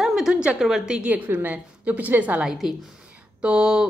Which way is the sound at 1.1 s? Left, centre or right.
Right.